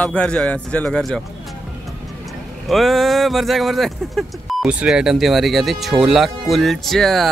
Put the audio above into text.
आप घर जाओ यहाँ से, चलो घर जाओ। ओए मर जाएगा, मर जाएगा। दूसरी आइटम थी हमारी क्या थी, छोला कुलचा।